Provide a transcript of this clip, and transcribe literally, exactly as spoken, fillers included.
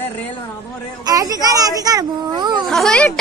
Rail बना दूंगा rail. ऐसे कर ऐसे कर।